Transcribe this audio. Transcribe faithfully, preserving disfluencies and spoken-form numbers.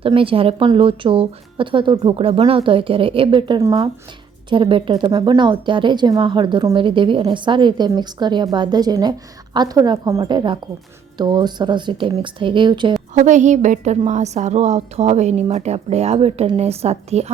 તમે જ્યારે પણ લોચો અથવા તો ઢોકળા બનાવતા હોય ત્યારે એ બેટરમાં, જ્યારે બેટર તમે બનાવો ત્યારે જ એમાં હળદર ઉમેરી દેવી અને સારી રીતે મિક્સ કર્યા બાદ જ એને આથો રાખવા માટે રાખો. તો સરસ રીતે મિક્સ થઈ ગયું છે. હવે અહીં બેટરમાં સારો આથો આવે એની માટે આપણે આ બેટરને સાતથી